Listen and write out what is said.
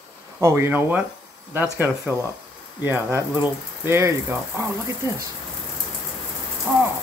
Oh, you know what? That's got to fill up. Yeah, that little, there you go. Oh, look at this. Oh.